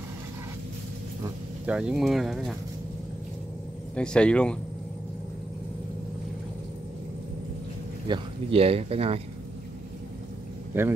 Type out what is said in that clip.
Trời những mưa nè cả nhà, đang xì luôn. Giờ đi về cả nhà. Để mình.